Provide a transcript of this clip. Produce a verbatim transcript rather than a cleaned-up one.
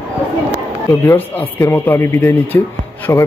তো ভিউয়ার্স, আজকের মতো আমি বিদায় নিচ্ছি। সবাই।